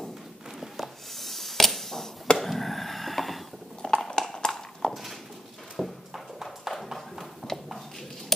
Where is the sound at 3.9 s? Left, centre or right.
Centre.